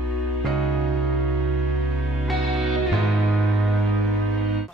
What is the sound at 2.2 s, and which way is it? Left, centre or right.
Music, centre.